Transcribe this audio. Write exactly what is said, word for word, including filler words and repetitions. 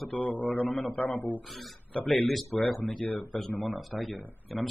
Το οργανωμένο πράγμα που τα playlist που έχουν και παίζουν μόνο αυτά και, και να μην.